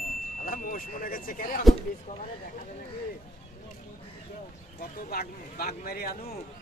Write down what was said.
আলা মোষ মনে করছে কেন আমার ডিসকভারে দেখাবে নাকি কত বাঘ বাঘ মেরে আনু।